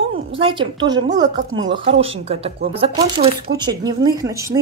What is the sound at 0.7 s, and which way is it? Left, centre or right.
A woman's voice, centre.